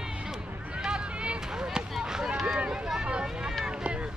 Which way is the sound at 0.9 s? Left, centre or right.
Right.